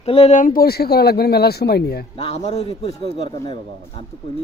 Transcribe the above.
তাহলে এটা এখন পরিষ্কার করা লাগবে না মেলার সময় নিয়ে। না, আমার ওই পরিষ্কার দরকার নাই বাবা, আমি তো কইনি।